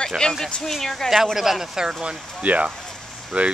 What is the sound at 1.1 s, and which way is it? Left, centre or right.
Speech, centre.